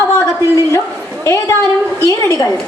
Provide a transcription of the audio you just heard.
ഭാഗത്തിൽ നിന്നും ഏതാനും ഈരടികൾ.